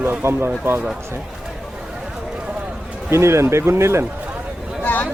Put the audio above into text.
কম দামে পাওয়া যাচ্ছে। কি নিলেন? বেগুন নিলেন?